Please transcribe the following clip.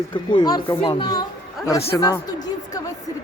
Какую команду? Арсенал. Арсенал. Студинского.